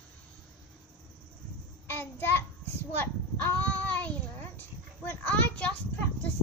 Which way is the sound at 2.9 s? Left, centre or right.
Left.